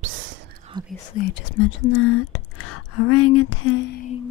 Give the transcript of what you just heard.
Obviously, I just mentioned that. Orangutan.